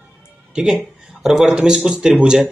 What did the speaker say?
ठीक है, और वृत्त में कुछ त्रिभुज है।